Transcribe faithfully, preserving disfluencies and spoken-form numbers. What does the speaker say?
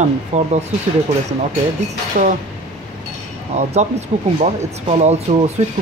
For the sushi decoration. Okay, this is the uh, Japanese cucumber. It's called also sweet.